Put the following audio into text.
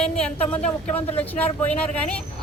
ఎంతమంది ముఖ్యమంత్రులు వచ్చినారు పోయినారు, కానీ.